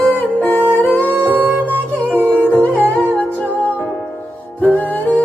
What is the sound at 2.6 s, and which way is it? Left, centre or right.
Music, left.